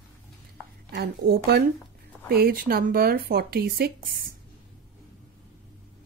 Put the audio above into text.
And open page number 46.